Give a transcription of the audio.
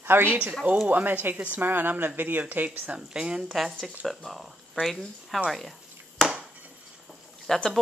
How are you today? Oh, I'm going to take this tomorrow and I'm going to videotape some fantastic football. Braden, how are you? That's a boy.